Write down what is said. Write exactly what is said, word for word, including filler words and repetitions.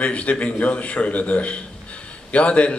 Vecdi Bingöl şöyle der. Ya.